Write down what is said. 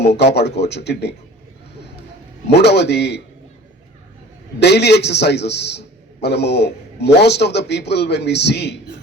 కాపాడుకోవచ్చు కిడ్నీ. మూడవది daily exercises. మనము most of the people when we see